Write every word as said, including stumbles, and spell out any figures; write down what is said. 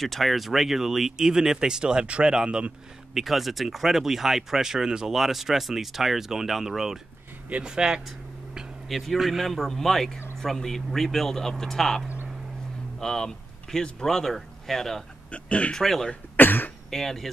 Your tires regularly, even if they still have tread on them, because it's incredibly high pressure and there's a lot of stress on these tires going down the road. In fact, if you remember Mike from the rebuild of the top, um, his brother had a, had a trailer, and his